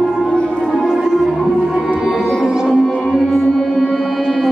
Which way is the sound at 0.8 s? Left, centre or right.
Centre.